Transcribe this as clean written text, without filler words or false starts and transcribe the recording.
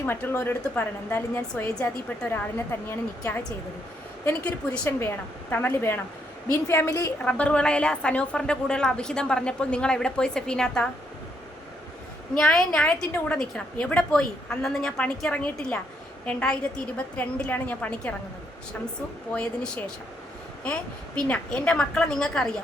മറ്റുള്ളവരടുത്ത് പറയണം. എന്തായാലും ഞാൻ സ്വയജാതിപ്പെട്ട ഒരാളിനെ തന്നെയാണ് നിക്കാഹ് ചെയ്തത്. എനിക്കൊരു പുരുഷൻ വേണം, തണൽ വേണം. Been family rubber വിളയില സനോഫറിന്റെ കൂടെയുള്ള അവിഹിതം പറഞ്ഞപ്പോൾ നിങ്ങൾ എവിടെ പോയി സഫീനാത്ത? ന്യായത്തിന്റെ കൂടെ നിൽക്കണം. എവിടെ പോയി? അന്നന്ന് ഞാൻ പണിക്കിറങ്ങിയിട്ടില്ല. 2022 ഞാൻ പണിക്കിറങ്ങുന്നത്, ഷംസു പോയതിന് ശേഷം. പിന്നെ എന്റെ മക്കളെ നിങ്ങൾക്കറിയാം.